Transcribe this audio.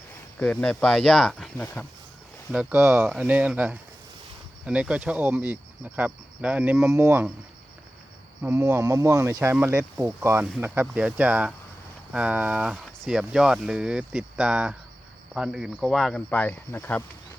เกิดในป่าหญ้านะครับ แล้วก็อันนี้อะไร อันนี้ก็ชะอมอีกนะครับ แล้วอันนี้มะม่วง มะม่วงเนี่ยใช้เมล็ดปลูกก่อนนะครับ เดี๋ยวจะ เสียบยอดหรือติดตา พันธุ์อื่นก็ว่ากันไปนะครับ